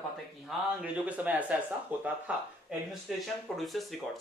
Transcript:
पाते हैं कि हाँ अंग्रेजों के समय ऐसा ऐसा होता था। Administration produces records.